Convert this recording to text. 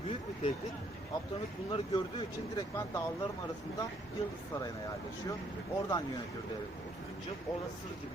Büyük bir tehdit. Abdülhamit bunları gördüğü için direktmen dağların arasında Yıldız Sarayı'na yerleşiyor. Oradan yönetiyor devleti 33 yıl. Orada sır gibi.